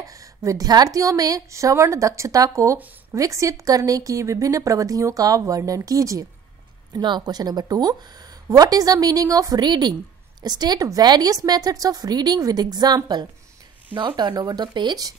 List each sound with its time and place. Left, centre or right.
0.0 s a sound: right
0.9 s a woman's voice: right
7.0 s speech: right
13.9 s speech: right
14.4 s speech: right